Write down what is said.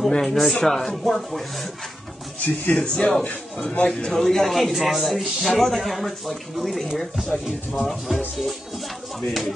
Man, nice shot. To work with. Jeez. Yo, Mike, you totally gotta let me borrow that. Can I borrow that camera? Like, can you leave it here so I can use it tomorrow? When I escape? Maybe.